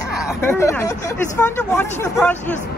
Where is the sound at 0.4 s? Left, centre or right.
Centre.